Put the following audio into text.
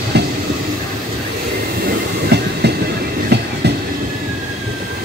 (no speech)